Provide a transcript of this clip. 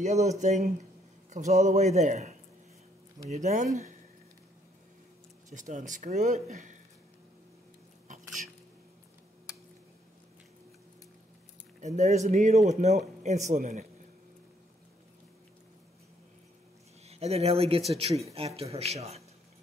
Yellow thing comes all the way there. When you're done, just unscrew it. Ouch. And there's a needle with no insulin in it. And then Ellie gets a treat after her shot.